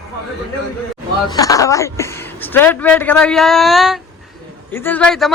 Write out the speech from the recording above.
ભાઈ, straight wet કરાવી આયા હે હિતેશભાઈ.